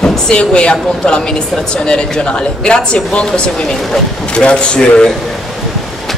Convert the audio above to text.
Segue appunto l'amministrazione regionale. Grazie e buon proseguimento. Grazie.